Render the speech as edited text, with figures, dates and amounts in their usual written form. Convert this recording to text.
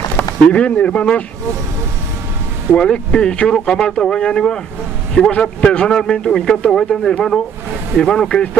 Y bien, hermanos, walikpi jichhüru qamart'awañäniwa, jiwasa personalmente uñkapt'awaytan hermano Cristal.